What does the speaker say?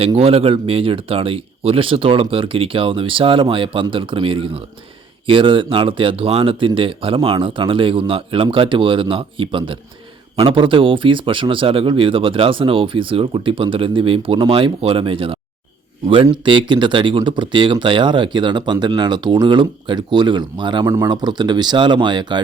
തെങ്ങോലകൾ മേഞ്ഞെടുത്താണ് 1 ലക്ഷത്തോളം പേർക്കിരിക്കാവുന്ന വിശാലമായ പന്തൽ ക്രമീകരിക്കുന്നത്. ഏറെ നാളത്തെ അധ്വാനത്തിന്റെ ഫലമാണ് തണലേകുന്ന ഇളംകാറ്റ് പകരുന്ന ഈ പന്തൽ. മണപ്പുറത്തെ ഓഫീസ്, ഭക്ഷണശാലകൾ, വിവിധ ഭദ്രാസന ഓഫീസുകൾ, കുട്ടിപ്പന്തൽ എന്നിവയും പൂർണ്ണമായും ഓല മേഞ്ഞതാണ്. വെൺതേക്കിന്റെ തടി കൊണ്ട് പ്രത്യേകം തയ്യാറാക്കിയതാണ് പന്തലിനാണ് തൂണുകളും കഴുക്കോലുകളും. മാരാമൺ മണപ്പുറത്തിന്റെ വിശാലമായ.